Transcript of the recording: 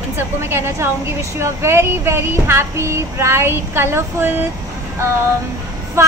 उन सबको मैं कहना चाहूँगी wish you a very very happy, bright, colourful, fun.